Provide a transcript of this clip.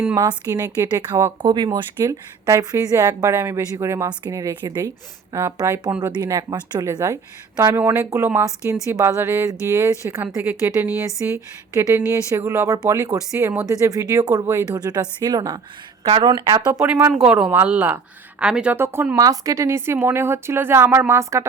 মাছ কিনে কেটে খাওয়া খুবই মুশকিল, তাই ফ্রিজে একবারে আমি বেশি করে মাছ কিনে রেখে দেই। প্রায় 15 দিন এক মাস চলে যায়। তো আমি অনেকগুলো মাছ কিনছি বাজারে গিয়ে, সেখান থেকে কেটে নিয়েছি, কেটে নিয়ে সেগুলো আবার পলি করছি। এর মধ্যে যে ভিডিও করব এই ধৈর্যটা ছিল না, কারণ এত পরিমাণ গরম, আল্লাহ! আমি যতক্ষণ মাছ কেটে নিছি মনে হচ্ছিল যে আমার মাছ কাটা।